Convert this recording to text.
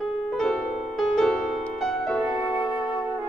(no speech)